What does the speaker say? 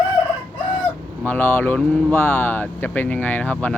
มารอลุ้นว่าจะเป็นยังไงนะครับวัน